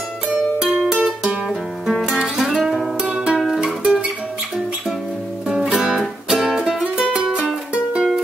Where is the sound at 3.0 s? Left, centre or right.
Centre.